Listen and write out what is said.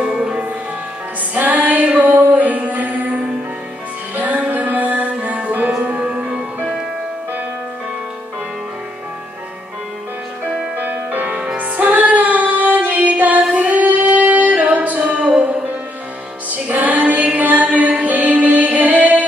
그 사이 보이는 사람도 만나고 사랑이 다 그렇죠. 시간이 가면 희미해.